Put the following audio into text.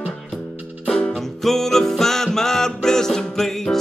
I'm gonna find my resting place.